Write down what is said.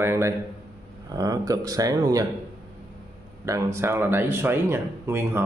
Đây. Đó, cực sáng luôn nha. Đằng sau là đáy xoáy nha, nguyên hộp.